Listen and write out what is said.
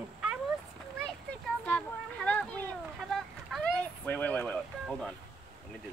I will split the gummy worm. How about we? How about Wait, wait, wait, wait, wait. Hold on. Let me do